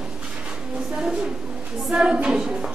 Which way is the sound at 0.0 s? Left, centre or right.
Centre.